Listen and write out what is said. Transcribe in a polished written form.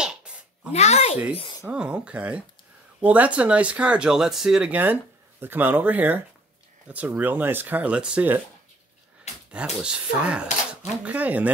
Oh, nice. See? Oh, okay. Well, that's a nice car, Joe. Let's see it again. Come on over here. That's a real nice car. Let's see it. That was fast. Okay, and